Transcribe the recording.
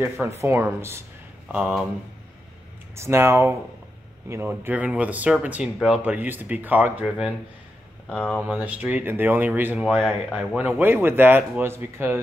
Different forms. It's now, you know, driven with a serpentine belt, but it used to be cog driven on the street. And the only reason why I went away with that was because